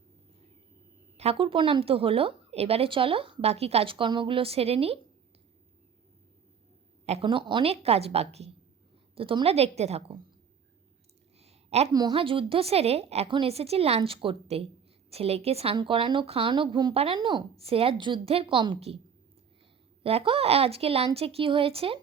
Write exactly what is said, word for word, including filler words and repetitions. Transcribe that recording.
ঠাকুর প্রণাম তো হলো, এবারে চলো বাকি কাজকর্মগুলো সেরে নিই। এখনও অনেক কাজ বাকি, তো তোমরা দেখতে থাকো। এক মহাযুদ্ধ সেরে এখন এসেছি লাঞ্চ করতে। ছেলেকে স্নান করানো, খাওয়ানো, ঘুম পাড়ানো, সে আর যুদ্ধের কম কি। দেখো আজকে লাঞ্চে কি হয়েছে।